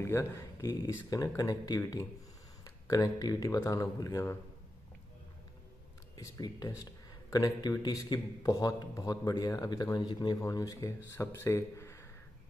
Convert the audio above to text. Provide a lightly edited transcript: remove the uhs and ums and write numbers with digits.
गया कि इसके ना कनेक्टिविटी बताना भूल गया मैं। Speed test, connectivity इसकी बहुत बहुत बढ़िया है। अभी तक मैंने जितने फ़ोन यूज़ किए सबसे।